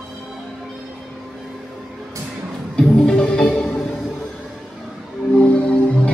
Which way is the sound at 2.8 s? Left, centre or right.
Centre.